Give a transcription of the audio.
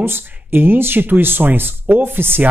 E instituições oficiais.